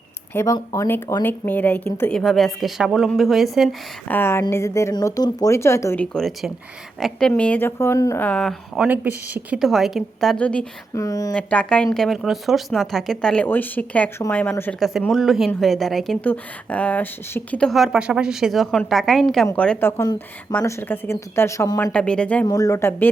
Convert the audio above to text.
এবং অনেক অনেক মেয়েরাই কিন্তু এভাবে আজকে স্বাবলম্বী হয়েছেন আর নিজেদের নতুন পরিচয় তৈরি করেছেন। একটা মেয়ে যখন অনেক বেশি শিক্ষিত হয়, কিন্তু তার যদি টাকা ইনকামের কোনো সোর্স না থাকে, তাহলে ওই শিক্ষা একসময় মানুষের কাছে মূল্যহীন হয়ে দাঁড়ায়। কিন্তু শিক্ষিত হওয়ার পাশাপাশি সে যখন টাকা ইনকাম করে, তখন মানুষের কাছে কিন্তু তার সম্মানটা বেড়ে যায়, মূল্যটা বেড়ে।